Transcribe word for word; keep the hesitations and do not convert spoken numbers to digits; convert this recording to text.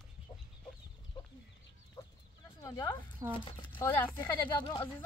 ها. خدا دستی خیلی بیا برو عزیزم.